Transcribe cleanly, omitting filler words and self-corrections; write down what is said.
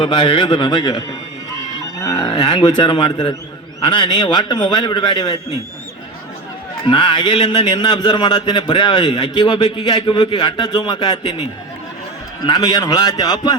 ನಾ ಹೇಳಿದ್ದು ನನಗ. ಹೆಂಗ್ ವಿಚಾರ ಮಾಡ್ತೀರ ಅಣ್ಣ? ನೀ ಒಟ್ಟು ಮೊಬೈಲ್ ಬಿಡಬೇಡಿ ಆಯ್ತು. ನೀ ನಾ ಆಗೇಲಿಂದ ನಿನ್ನ ಅಬ್ಸರ್ವ್ ಮಾಡತ್ತೀನಿ. ಬರೀ ಅಕ್ಕಿಗೆ ಹೋಗ್ಬೇಕಿಗೆ ಅಕ್ಕಿ ಹೋಗ್ಬೇಕಿಗೆ ಅಟ್ಟ ಜೂಮ್ ಹಾಕತ್ತೀನಿ. ನಮಗೇನು ಹುಳ ಆತೇವಪ್ಪ?